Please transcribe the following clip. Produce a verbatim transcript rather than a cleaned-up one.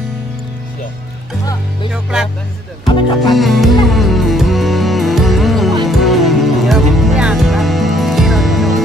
Coklat. Apa coklat? Ya, ya.